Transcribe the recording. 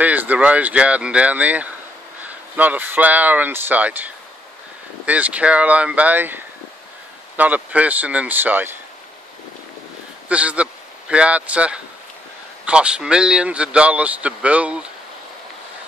There's the rose garden down there. Not a flower in sight. There's Caroline Bay. Not a person in sight. This is the piazza. Cost millions of dollars to build.